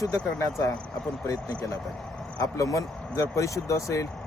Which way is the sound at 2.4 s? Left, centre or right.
Left.